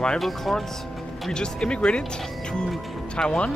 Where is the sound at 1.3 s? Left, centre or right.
Left.